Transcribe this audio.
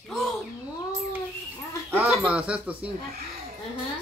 Mi amor. Ah, más estos 5. Ajá.